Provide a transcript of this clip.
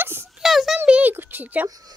Birazdan bir yere götüreceğim.